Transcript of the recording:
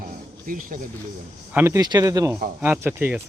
30 টাকা দিলে। আমি 30 টাকা দিয়ে দেবো। আচ্ছা ঠিক আছে।